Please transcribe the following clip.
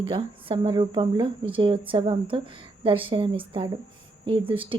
సమరూపంలో విజయోత్సవంతో దర్శనమిస్తాడు. ఈ దృష్టి.